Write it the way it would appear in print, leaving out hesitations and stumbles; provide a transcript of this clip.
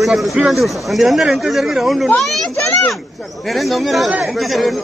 మీరందరూ వెనక జరిగి రౌండ్ ఉండండి. నేనేం దొంగ కాదు. వెనక్కి జరగండి.